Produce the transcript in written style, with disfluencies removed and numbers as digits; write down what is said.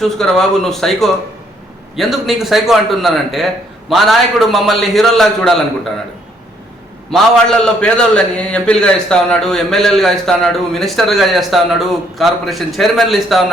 చూసుకోరా బాబు, నువ్వు సైకో. ఎందుకు నీకు సైకో అంటున్నానంటే, మా నాయకుడు మమ్మల్ని హీరోల్లాగా చూడాలనుకుంటున్నాడు. మా వాళ్ళల్లో పేదోళ్ళని ఎంపీలుగా ఇస్తా ఉన్నాడు, ఎమ్మెల్యేలుగా ఇస్తా ఉన్నాడు, మినిస్టర్లుగా చేస్తా ఉన్నాడు, కార్పొరేషన్ చైర్మన్లు ఇస్తా ఉన్నాడు.